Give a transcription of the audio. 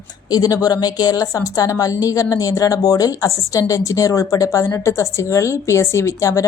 ഇതിനു പുറമെ കേരള സംസ്ഥാന മലിനീകരണ നിയന്ത്രണ ബോർഡിൽ അസിസ്റ്റന്റ് എഞ്ചിനീയർ ഉൾപ്പെടെ 18 തസ്തികകളിൽ PSC വിജ്ഞാപനം.